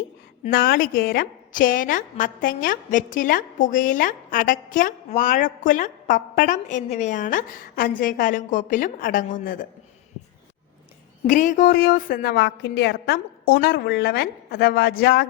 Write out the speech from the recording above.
നാളികേരം, ചേന, മത്തങ്ങ, വെറ്റില, പുകയില, അടയ്ക്ക, വാഴക്കുല, പപ്പടം എന്നിവയാണ് അഞ്ചേകാലും കോപ്പിലും അടങ്ങുന്നത്. ഗ്രിഗോറിയോസ് എന്ന വാക്കിന്റെ അർത്ഥം ഉണർവുള്ളവൻ അഥവാ.